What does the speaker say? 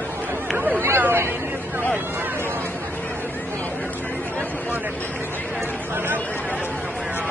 Really well. I mean, he doesn't want it.